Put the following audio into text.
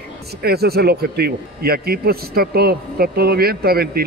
Ese es el objetivo. Y aquí pues está todo bien, está ventilado.